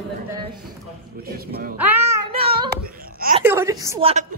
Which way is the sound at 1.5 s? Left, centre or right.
Right.